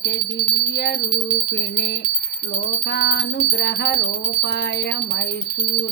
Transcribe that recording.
దివ్యరూపిణి లోకానుగ్రహ రూపాయ మైసూర్.